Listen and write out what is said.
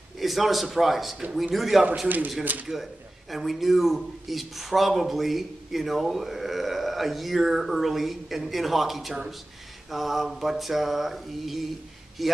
It's not a surprise. We knew the opportunity was going to be good, and we knew he's probably, a year early in hockey terms. But he